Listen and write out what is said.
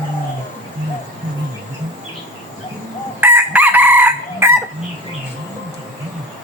(no speech)